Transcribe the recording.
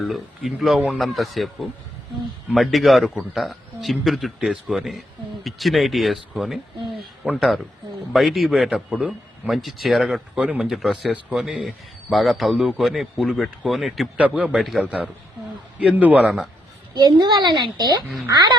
ఇంట్లో ఉన్నంతసేపు మడ్డిగారుకుంటా చింపిరి జుట్టు వేసుకొని పిచ్చి నైటీ వేసుకొని ఉంటారు. బయటికి పోయేటప్పుడు మంచి చీర కట్టుకొని, మంచి డ్రెస్ వేసుకొని, బాగా తలదూకొని, పూలు పెట్టుకొని టిప్ టాప్ గా బయటికి వెళ్తారు. ఎందువలన? ఎందువలనంటే ఆడ.